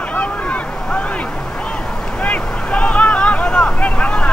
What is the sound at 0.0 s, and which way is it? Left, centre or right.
Boat, centre.